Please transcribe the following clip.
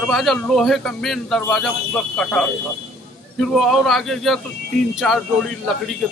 दरवाजा लोहे का मेन दरवाजा पूरा कटा था। फिर वो और आगे गया तो 3-4 जोड़ी लकड़ी के।